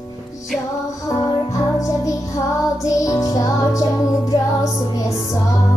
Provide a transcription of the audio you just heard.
Jag har allt jag vill ha, det är klart jag mår bra som jag sa.